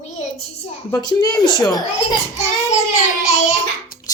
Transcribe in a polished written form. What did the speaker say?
Bakayım neymiş o? Çıkarsana.